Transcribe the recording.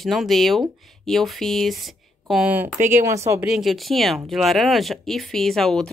Não deu. E eu fiz com... Peguei uma sobrinha que eu tinha, ó, de laranja e fiz a outra.